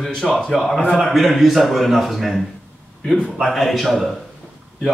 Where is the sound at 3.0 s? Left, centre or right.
Centre.